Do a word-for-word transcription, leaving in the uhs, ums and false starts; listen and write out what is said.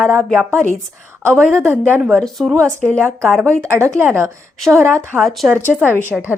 व्यापारीच अवैध धंद्यांवर सुरू असलेल्या कारवाईत अडकल्यानं शहरात हा चर्चेचा विषय ठरला.